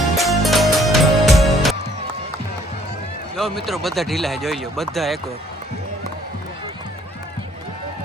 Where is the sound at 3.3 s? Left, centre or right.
Centre.